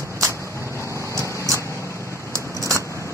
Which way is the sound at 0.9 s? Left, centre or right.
Right.